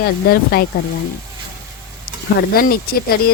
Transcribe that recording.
હળદર ફ્રાય કરવાની. હળદર નીચે તળિયે.